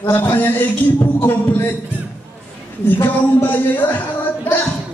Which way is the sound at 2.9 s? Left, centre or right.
Left.